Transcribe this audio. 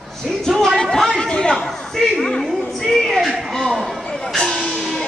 是出来开下小剑啊！